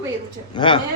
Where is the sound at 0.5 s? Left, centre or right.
Centre.